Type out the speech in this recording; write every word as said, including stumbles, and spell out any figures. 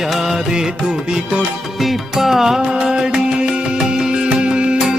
തുടികൊട്ടിപ്പാടി.